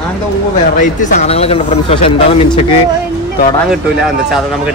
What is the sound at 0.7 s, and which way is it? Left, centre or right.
Speech, left.